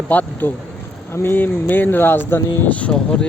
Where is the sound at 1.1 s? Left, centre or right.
Left.